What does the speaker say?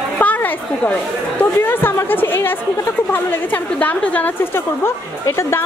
পার rice কুকারে। তো viewers, আমার কাছে এই রাইস কুকারটা খুব ভালো লেগেছে। আমি একটু দামটা জানার চেষ্টা করব। এটার দাম।